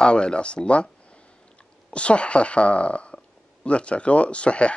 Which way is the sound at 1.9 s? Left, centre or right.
Left.